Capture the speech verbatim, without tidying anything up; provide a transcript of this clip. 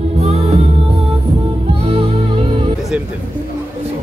The same thing.